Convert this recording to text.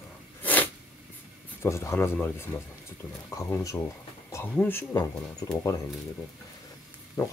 すいません、ちょっと鼻詰まりですいません。ちょっとね、花粉症なんかな、ちょっと分からへんねんけど。なんか